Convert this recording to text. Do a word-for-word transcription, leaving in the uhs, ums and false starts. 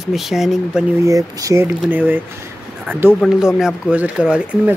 इसमें शाइनिंग बनी हुई है, शेड बने हुए। दो बंडल तो हमने आपको विजिट करवा दी। इनमें।